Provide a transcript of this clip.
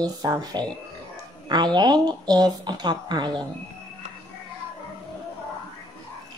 Sulfate. Iron is a cation.